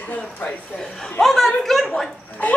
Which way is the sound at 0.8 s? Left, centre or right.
Centre.